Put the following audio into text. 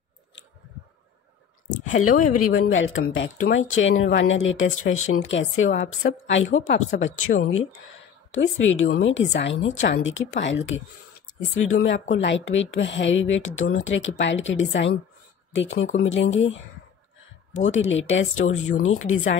Hello everyone, welcome back to my channel Vanya latest fashion. कैसे हो आप सब? I hope आप सब अच्छे होंगे। तो इस वीडियो में डिज़ाइन है चांदी की पायल के। इस वीडियो में आपको लाइट वेट व हैवी वेट दोनों तरह की पायल के डिज़ाइन देखने को मिलेंगे। बहुत ही लेटेस्ट और यूनिक डिज़ाइन।